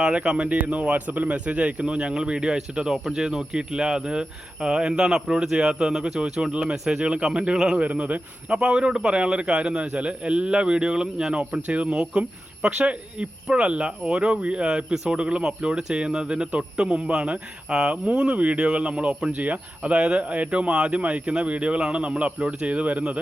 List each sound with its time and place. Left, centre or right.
0.0 s speech: centre